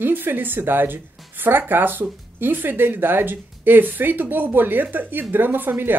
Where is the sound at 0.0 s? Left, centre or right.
Right.